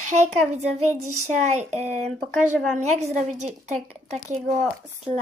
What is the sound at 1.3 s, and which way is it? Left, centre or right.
Speech, right.